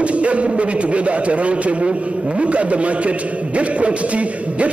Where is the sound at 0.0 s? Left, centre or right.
Right.